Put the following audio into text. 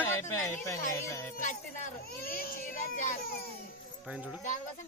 కట్టినారు. ఇది చీర జారిపోతుంది. పైన చూడు. దానికోసం.